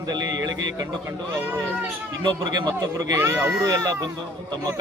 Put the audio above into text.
ಏಳಿಗೆ ಕಂಡು ಕಂಡು ಅವರು ಇನ್ನೊಬ್ಬರಿಗೆ ಮತ್ತೊಬ್ಬರಿಗೆ ಹೇಳಿ ಅವರು ಎಲ್ಲ ಬಂದು ತಮ್ಮ.